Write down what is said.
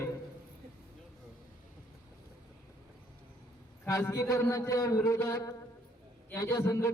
खाजगीकरणाच्या विरोधात या ज्या संघटना.